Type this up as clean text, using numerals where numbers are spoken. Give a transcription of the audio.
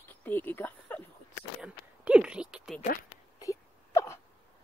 Riktig gaffel för sjuttsingen. Det är ju en riktig gaffel. Titta!